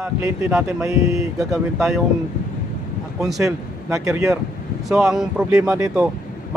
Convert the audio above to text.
Kliyente natin, may gagawin tayong concealed na carrier. So ang problema nito,